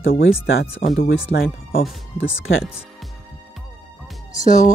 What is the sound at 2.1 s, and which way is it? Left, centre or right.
Speech, left.